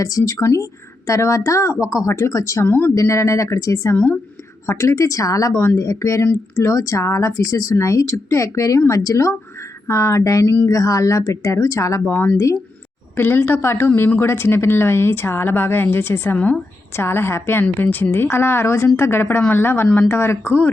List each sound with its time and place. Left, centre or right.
0.0 s a woman's voice: left
2.6 s speech: left
2.9 s a woman's voice: left
12.1 s speech: left